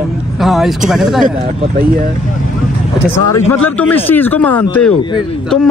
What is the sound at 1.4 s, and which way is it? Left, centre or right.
Speech, right.